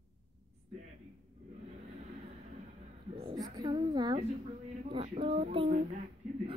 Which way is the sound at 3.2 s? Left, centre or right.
Right.